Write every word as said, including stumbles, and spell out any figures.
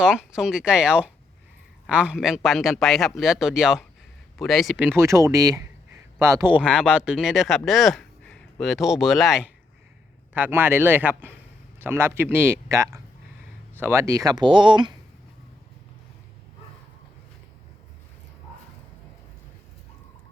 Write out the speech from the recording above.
สองส่งใกล้ๆเอา เอาแบ่งปันกันไปครับ เหลือตัวเดียว ผู้ใดสิเป็นผู้โชคดี บ่าวโทรหาบ่าวตึงเนี่ยเด้อครับ เด้อ เบอร์โทรเบอร์ไลน์ ทักมาได้เลยครับ สำหรับคลิปนี้กะ สวัสดีครับผม